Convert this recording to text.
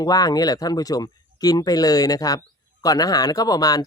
ว่างๆนี่แหละท่านผู้ชมกินไปเลยนะครับ ก่อนอาหารก็ประมาณ